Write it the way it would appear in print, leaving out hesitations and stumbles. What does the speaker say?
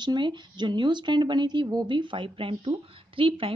में जो new strand बनी थी वो भी 5 prime to 3 prime.